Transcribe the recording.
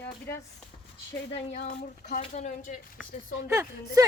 Ya biraz şeyden yağmur, kardan önce işte son dökümünde.